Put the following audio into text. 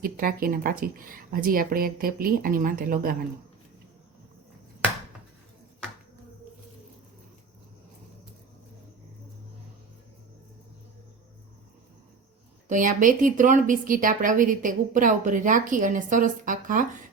રાખીને પાછી હજી આપણે એક થેપલી આની માથે લગાવવાની. તો અહીંયા 2થી 3 બિસ્કીટ આપણે આવી રીતે ઉપરા ઉપર રાખી અને સરસ આખા.